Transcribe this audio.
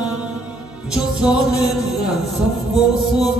Cho gió lên làn sóng vỗ xuống.